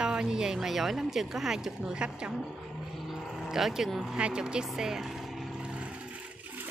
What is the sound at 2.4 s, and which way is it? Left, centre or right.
Vehicle, centre.